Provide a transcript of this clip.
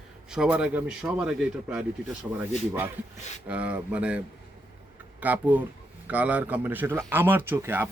সবার আগে আমি সবার আগে এটা প্রায়োরিটিটা সবার আগে দিব। আর মানে কাপড়, কালার কম্বিনেশন, এটা হলো আমার চোখে।